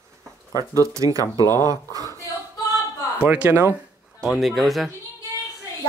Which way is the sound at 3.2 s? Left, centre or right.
Centre.